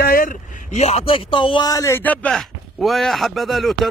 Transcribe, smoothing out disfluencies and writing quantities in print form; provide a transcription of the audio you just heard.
يعطيك طوالي دبه. ويا حبذا لو.